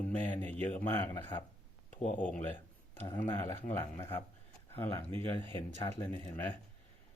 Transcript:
แม่เนี่ยเยอะมากนะครับ ทั่วองค์เลยทั้งข้างหน้าและข้างหลังนะครับ ข้างหลังนี่ก็เห็นชัดเลยเนี่ยเห็นไหม